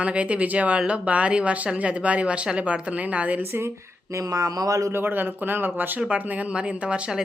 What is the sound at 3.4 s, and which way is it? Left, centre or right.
Speech, right.